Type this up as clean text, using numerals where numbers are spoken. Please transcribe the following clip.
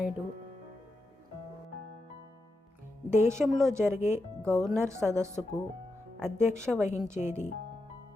దేశంలో జరిగే గవర్నర్ సదస్సుకు అధ్యక్షత వహించేది.